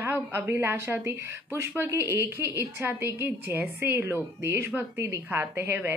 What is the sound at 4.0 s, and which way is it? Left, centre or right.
Speech, right.